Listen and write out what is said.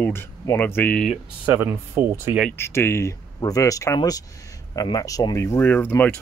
One of the 740 HD reverse cameras, and that's on the rear of the motorhome.